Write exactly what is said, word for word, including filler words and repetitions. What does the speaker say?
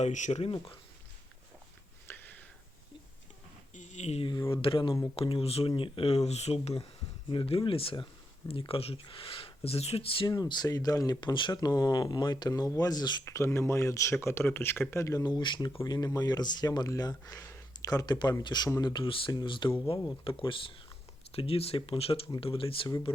Ринок. І дряному коню в, зоні, е, в зуби не дивляться і кажуть, за цю ціну це ідеальний планшет, але майте на увазі, що тут немає джека три точка п'ять для наушників і немає роз'єма для карти пам'яті, що мене дуже сильно здивувало. Так ось, тоді цей планшет вам доведеться вибрати.